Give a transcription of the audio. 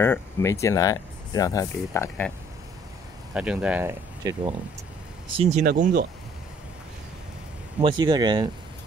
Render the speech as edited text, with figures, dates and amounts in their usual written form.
没进来，让他给打开。他正在这种辛勤的工作。墨西哥人。